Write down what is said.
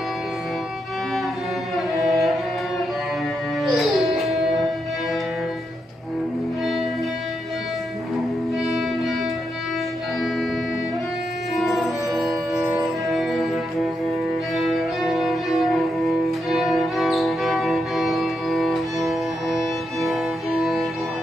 (no speech)